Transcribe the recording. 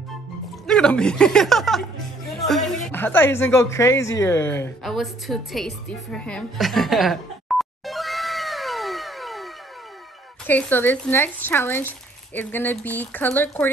Look at him. I thought he was going to go crazier. I was too tasty for him. This next challenge is going to be color coordinated.